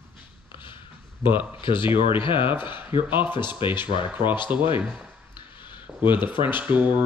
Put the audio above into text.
But because you already have your office space right across the way with the French door.